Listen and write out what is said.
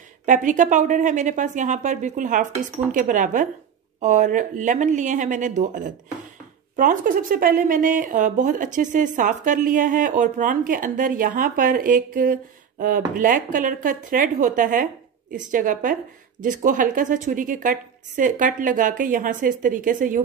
Paprika powder है मेरे पास यहाँ पर बिल्कुल हाफ टी स्पून के बराबर, और लेमन लिए हैं मैंने 2 अदद। प्रॉन्स को सबसे पहले मैंने बहुत अच्छे से साफ़ कर लिया है और प्रॉन के अंदर यहाँ पर एक ब्लैक कलर का थ्रेड होता है इस जगह पर, जिसको हल्का सा छुरी के कट से कट लगा के यहाँ से इस तरीके से यूँ।